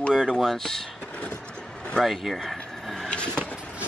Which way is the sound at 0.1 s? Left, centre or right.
Centre.